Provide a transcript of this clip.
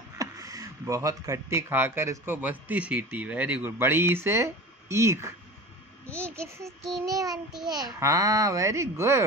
बहुत खट्टी खाकर इसको बजती सीटी। Very good. बड़ी ई से ईख। ईख इससे चीनी बनती है। हाँ, वेरी गुड।